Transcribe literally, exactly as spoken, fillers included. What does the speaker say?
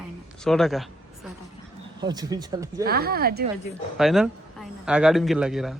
સો ટકા? સો ટકા. હજુ ચાલે છે? હા હા હજુ હજુ. ફાઇનલ? ફાઇનલ. આ ગાડીમાં કેટલા કેરા?